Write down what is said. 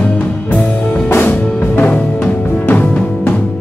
(no speech)